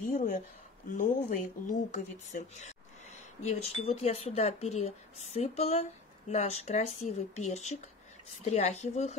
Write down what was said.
Новые луковицы. Девочки, вот я сюда пересыпала наш красивый перчик, встряхиваю.